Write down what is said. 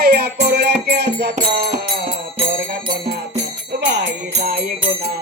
या कोरळ्या केसाचा पोरगा कोणाचा, बाई जाई गुणा.